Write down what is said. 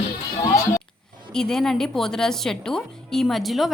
ఇదేనండి పోతురాజు చెట్టు. ఈ మధ్యలో.